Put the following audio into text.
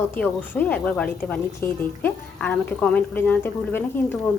অতি অবশ্যই একবার বাড়িতে বানিয়ে খেয়ে দেখবে, আর আমাকে কমেন্ট করে জানাতে ভুলবে না কিন্তু।